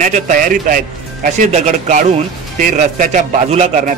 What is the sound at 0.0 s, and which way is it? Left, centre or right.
A man's voice, right.